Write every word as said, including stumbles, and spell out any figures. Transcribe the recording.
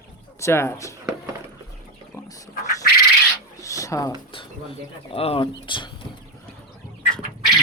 চার, পাঁচ, সাত, আট।